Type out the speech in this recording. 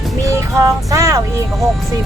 มีคลองข้าวอีก60